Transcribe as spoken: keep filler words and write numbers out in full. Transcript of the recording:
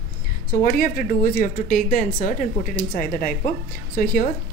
So what you have to do is you have to take the insert and put it inside the diaper. So here